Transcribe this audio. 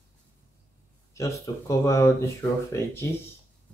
Just to cover all these rough edges.